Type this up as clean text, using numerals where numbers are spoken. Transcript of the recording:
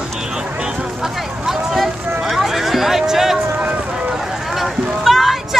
Okay, mic check. Mic check. Mic check.